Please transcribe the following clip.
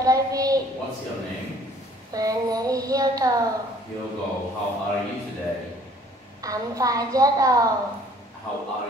David. What's your name? My name is Hyogo. Hyogo, how are you today? I'm 5 years old. How are